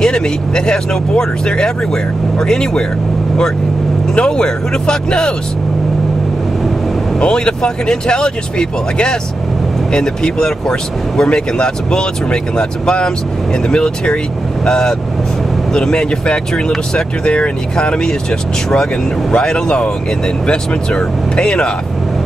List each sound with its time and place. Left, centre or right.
0.0 s speech: centre
4.1 s speech: centre
7.2 s speech: centre
19.3 s speech: centre